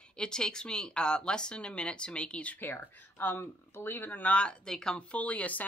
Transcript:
It takes me less than a minute to make each pair. Believe it or not, they come fully assembled.